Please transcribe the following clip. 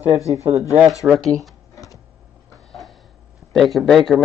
50 for the Jets, rookie. Baker